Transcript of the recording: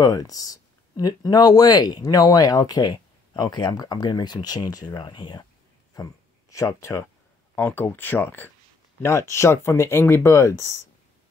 Birds. No way. No way. Okay. Okay, I'm gonna make some changes around here. From Chuck to Uncle Chuck. Not Chuck from the Angry Birds.